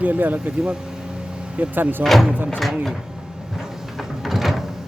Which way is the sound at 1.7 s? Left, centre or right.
Right.